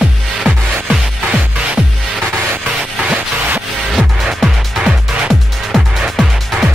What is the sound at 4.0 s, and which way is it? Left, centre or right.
Music, centre.